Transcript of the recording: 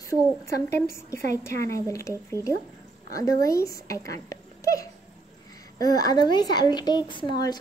So sometimes if I can, I will take video. Otherwise I can't. Okay. Otherwise I will take small.